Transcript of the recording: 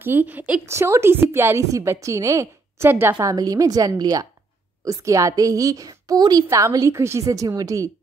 की एक छोटी सी प्यारी सी बच्ची ने चड्ढा फैमिली में जन्म लिया। उसके आते ही पूरी फैमिली खुशी से झूम उठी।